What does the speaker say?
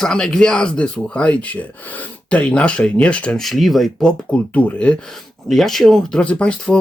Same gwiazdy, słuchajcie, tej naszej nieszczęśliwej popkultury. Ja się, drodzy Państwo,